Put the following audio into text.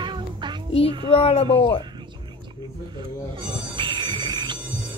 Incredible.